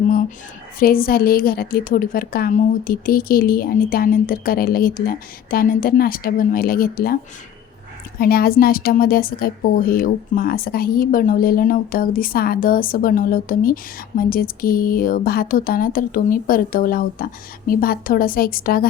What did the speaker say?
मग फ्रेश झाले, घरातली थोडीफार कामं होती ती केली आणि त्यानंतर करायला घेतला, त्यानंतर नाश्ता बनवायला घेतला. आणि आज नाश्त्यामध्ये असं काही पोहे, उपमा असं काहीही बनवलेलं नव्हतं. अगदी साधं असं बनवलं होतं मी. म्हणजेच की भात होता ना, तर तो मी परतवला होता. मी भात थोडासा एक्स्ट्रा.